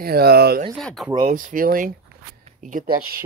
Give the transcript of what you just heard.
Ew, isn't that gross feeling? You get that shit.